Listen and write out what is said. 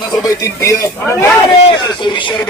रुपये, 3 PF, 2600 रुपये.